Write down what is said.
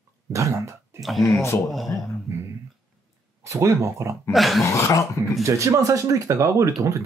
誰なんだっていう。うん、そうだね。うん。そこでもわからん。うん、わからん。じゃあ一番最初に出てきたガーゴイルって本当に